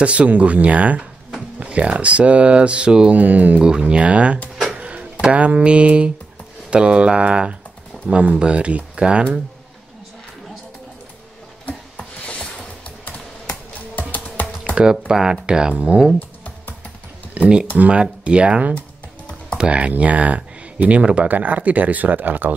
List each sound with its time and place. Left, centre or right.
0.0 s speech: right
3.1 s speech: right
4.7 s a sound: right
5.3 s speech: right
11.6 s a sound: left
13.0 s music: left
14.8 s speech: centre
15.7 s speech: right
16.2 s typing: left
17.4 s speech: right